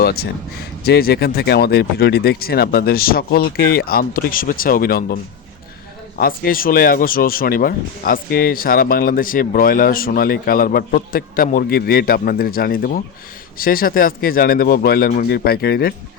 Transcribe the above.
আছেন। যে যেখান থেকে আমাদের ভিডিওটি দেখছেন আপনাদের সকলকেই আন্তরিক শুভেচ্ছা অভিনন্দন। আজকে 16 আগস্ট রোজ শনিবার। আজকে সারা বাংলাদেশে ব্রয়লার, সোনালি, কালার বার্ড প্রত্যেকটা মুরগির রেট আপনাদের জানিয়ে দেবো। সেই সাথে আজকে জানিয়ে দেবো ব্রয়লার মুরগির পাইকারি রেট।